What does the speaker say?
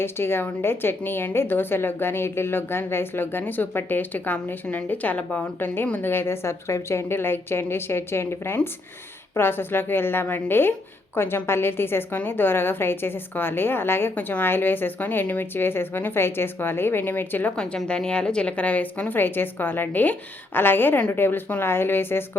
టేస్టీగా ఉండే చట్నీ అండి. దోశలోకి కానీ, ఇడ్లీలోకి కానీ, రైస్లోకి కానీ super tasty combination అండి. చాలా బాగుంటుంది. ముందుగా అయితే సబ్స్క్రైబ్ చేయండి, లైక్ చేయండి, షేర్ చేయండి ఫ్రెండ్స్. ప్రాసెస్లోకి వెళ్దామండి. కొంచెం పల్లీలు తీసేసుకొని దూరగా ఫ్రై చేసేసుకోవాలి. అలాగే కొంచెం ఆయిల్ వేసేసుకొని ఎండుమిర్చి వేసేసుకొని ఫ్రై చేసుకోవాలి. ఎండుమిర్చిలో కొంచెం ధనియాలు, జీలకర్ర వేసుకొని ఫ్రై చేసుకోవాలండి. అలాగే 2 టేబుల్ స్పూన్ల ఆయిల్ వేసేసుకో.